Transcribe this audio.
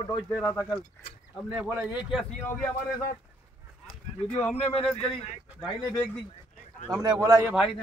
Dose दे रहा था कल। हमने बोला ये क्या सीन हो गया हमारे साथ, वीडियो हमने मेहनत करी, भाई ने फेंक दी। हमने बोला ये भाई ने।